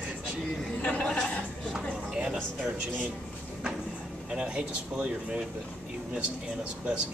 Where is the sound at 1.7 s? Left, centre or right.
Centre.